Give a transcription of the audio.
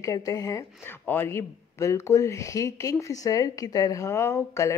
करते हैं और ये बिल्कुल ही किंगफिशर की तरह।